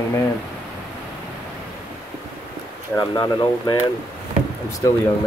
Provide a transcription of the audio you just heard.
Man. And I'm not an old man. I'm still a young man.